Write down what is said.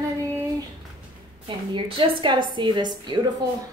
And you just got to see this beautiful